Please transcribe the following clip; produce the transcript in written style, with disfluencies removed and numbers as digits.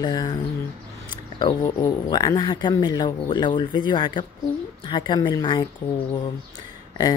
وأنا هكمل لو الفيديو عجبكم هكمل معاكم.